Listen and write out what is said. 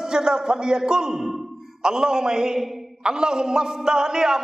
ফালিয়াকুল আল্লাহুম্মা আফতাহ লি।